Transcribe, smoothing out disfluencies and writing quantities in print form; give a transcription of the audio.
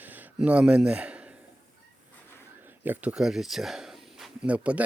Ну, а мене, як то кажеться, не впадає.